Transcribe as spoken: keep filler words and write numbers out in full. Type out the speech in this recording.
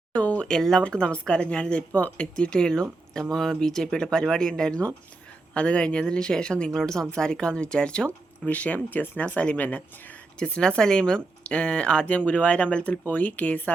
Hello, എല്ലാവർക്കും നമസ്കാരം. ഞാനിത് ഇപ്പോൾ എത്തിയിട്ടേ ഉള്ളൂ. നമ്മൾ ബി ജെ പിയുടെ പരിപാടി ഉണ്ടായിരുന്നു. അത് കഴിഞ്ഞതിന് ശേഷം നിങ്ങളോട് സംസാരിക്കാമെന്ന് വിചാരിച്ചു. വിഷയം ജസ്ന സലീം തന്നെ. ജസ്ന സലീം ആദ്യം ഗുരുവായൂർ അമ്പലത്തിൽ പോയി കേസ്.